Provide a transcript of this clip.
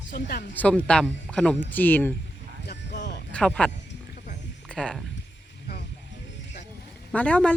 ส้มตำ ส้มตำขนมจีน แล้วก็ ข้าวผัด ข้าวผัด ค่ะ มาแล้วมา